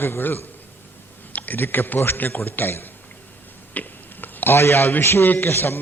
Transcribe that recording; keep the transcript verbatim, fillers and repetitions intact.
ಇದಕ್ಕೆ ಪೋಷಣೆ ಕೊಡ್ತಾ ಇವೆ. ಆಯಾ ವಿಷಯಕ್ಕೆ ಸಂಬಂಧ.